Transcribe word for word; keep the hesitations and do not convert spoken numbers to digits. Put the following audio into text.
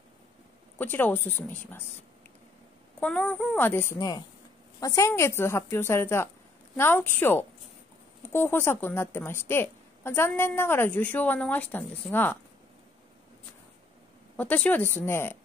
こちらをおすすめします。この本はですね、まあ、先月発表された直木賞候補作になってまして、まあ、残念ながら受賞は逃したんですが、私はですね、